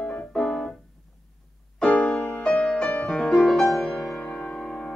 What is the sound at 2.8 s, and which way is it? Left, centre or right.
Music, centre.